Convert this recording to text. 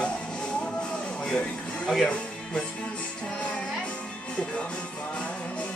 I'll get him. I'll get him.